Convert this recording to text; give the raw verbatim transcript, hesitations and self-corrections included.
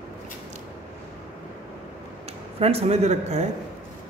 Friends, हमें दे रखा है।